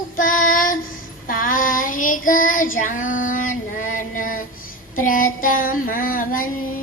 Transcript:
पाहि गजानन प्रथम.